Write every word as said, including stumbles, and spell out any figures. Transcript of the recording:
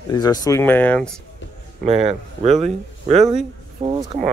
These are Swingmans. Man, really? Really? Fools, come on.